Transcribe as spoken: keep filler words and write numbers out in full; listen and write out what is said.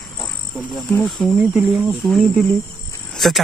ମୁଁ ଶୁଣିଥିଲି, ମୁଁ ଶୁଣିଥିଲି। ସେ।